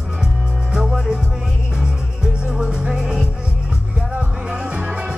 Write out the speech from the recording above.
Know what it means, busy with things you gotta be.